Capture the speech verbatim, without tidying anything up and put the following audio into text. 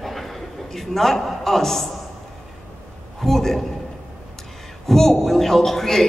If not us, who then? Who will help create?